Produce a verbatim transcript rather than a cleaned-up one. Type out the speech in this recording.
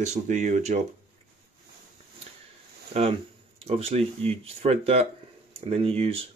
This will do you a job. Um, obviously you thread that and then you use